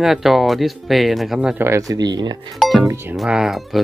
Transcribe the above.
หน้าจอ display นะครับหน้าจอ LCD เนี่ยจะมีเขียนว่า